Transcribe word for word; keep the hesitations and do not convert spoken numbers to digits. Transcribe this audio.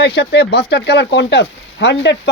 সাথে mustard colour contrast, hundred.